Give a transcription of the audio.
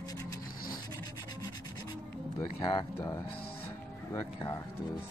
The cactus. The cactus.